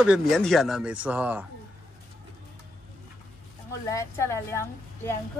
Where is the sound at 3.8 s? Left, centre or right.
Centre.